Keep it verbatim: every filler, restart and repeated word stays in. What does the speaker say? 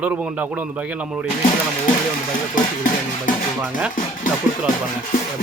தொடர்பு கொண்டா கூட வந்து பார்த்தீங்கன்னா நம்மளுடைய வீட்டில் நம்ம ஊர்லேயே வந்து பார்த்தீங்கன்னா குறைச்சி கொடுக்குறேன்னு வந்து பார்த்தீங்கன்னா சொல்கிறாங்க. நான் கொடுத்துருவாரு பாருங்க.